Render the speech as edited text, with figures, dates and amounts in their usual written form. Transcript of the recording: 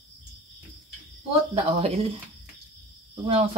Put the oil. Huwag mo na.